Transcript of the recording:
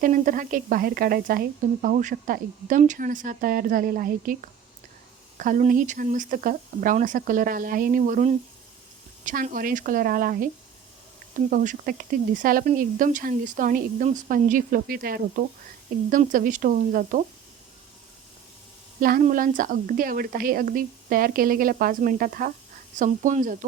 त्यानंतर हा केक बाहेर काढायचा आहे. तुम्ही पाहू शकता, एकदम छान असा तयार झालेला आहे केक. खालूनही छान मस्त ब्राऊन असा कलर आला आहे आणि वरून छान ऑरेंज कलर आला आहे. तुम्ही पाहू शकता किती दिसायला पण एकदम छान दिसतो आणि एकदम स्पंजी फ्लफी तयार होतो, एकदम चविष्ट होऊन जातो. लहान मुलांचा अगदी आवडत आहे. अगदी तयार केल्या गेल्या 5 मिनिटात हा संपून जातो.